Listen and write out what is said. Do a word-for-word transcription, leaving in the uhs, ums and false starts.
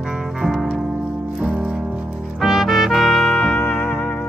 (no speech)